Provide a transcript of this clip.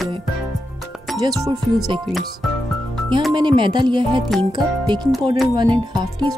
जाए, just for few seconds. यहाँ मैंने मैदा लिया है 3 cup, baking powder 1.5 tea.